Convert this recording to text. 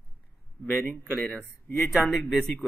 Bearing clearance. ये चंद एक basic.